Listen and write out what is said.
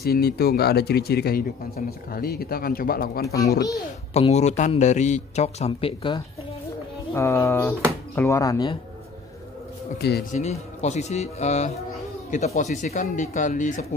Sini tuh nggak ada ciri-ciri kehidupan sama sekali. Kita akan coba lakukan pengurutan dari cok sampai ke keluaran ya. Oke, di sini posisi kita posisikan di kali 10.